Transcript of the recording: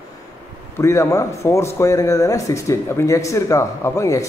புரியுதாம்மா? 4 ஸ்கொயருங்கிறது 16. அப்போ இங்கே எக்ஸ் இருக்கா? அப்போ இங்கே எக்ஸ்.